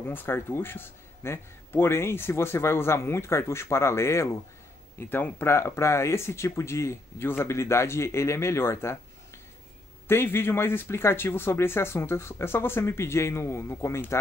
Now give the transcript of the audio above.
Alguns cartuchos, né? Porém, se você vai usar muito cartucho paralelo, então para esse tipo de usabilidade ele é melhor, tá? Tem vídeo mais explicativo sobre esse assunto, é só você me pedir aí no comentário.